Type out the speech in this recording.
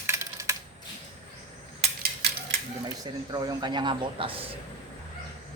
Hindi may sentro yung kanyang butas.